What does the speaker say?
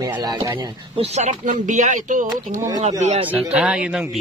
May alaga niyan. Ang sarap ng biya ito. Oh. Tingnan mo mga biya dito. Ah, yun ang.